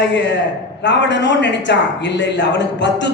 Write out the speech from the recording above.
ராவணனோ நினைச்சான். இல்லை இல்லை, அவனுக்கு 10